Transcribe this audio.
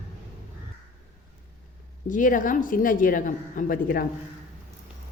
ஜீரகம், சின்ன ஜீரகம் 50 கிராம்.